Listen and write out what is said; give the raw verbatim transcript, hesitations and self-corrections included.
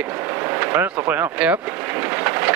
Venstre tre her. Ja.